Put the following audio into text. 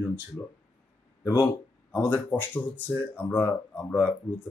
ছিল এবং আমাদের কষ্ট হচ্ছে, আমরা আমরা কুলোতে।